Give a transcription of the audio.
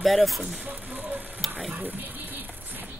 Better for me. I hope.